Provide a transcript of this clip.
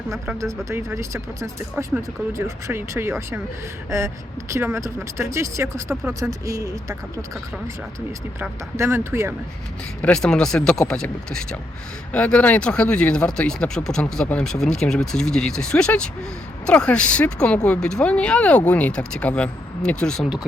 Tak naprawdę zbadali 20% z tych 8, tylko ludzie już przeliczyli 8 km na 40 jako 100% i taka plotka krąży, a to nie jest nieprawda. Dementujemy. Resztę można sobie dokopać, jakby ktoś chciał. Generalnie trochę ludzi, więc warto iść na początku za panem przewodnikiem, żeby coś widzieć i coś słyszeć. Trochę szybko, mogłoby być wolniej, ale ogólnie i tak ciekawe. Niektórzy są do